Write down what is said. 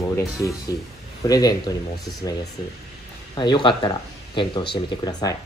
も嬉しいし、プレゼントにもおすすめです。はい、よかったら検討してみてください。